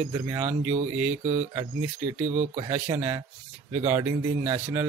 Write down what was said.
दरमियान जो एक एडमिनिस्ट्रेटिव कोहेशन है regarding the national.